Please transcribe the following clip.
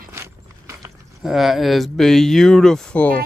That is beautiful.